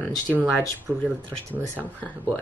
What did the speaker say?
estimulados por eletroestimulação. Boa.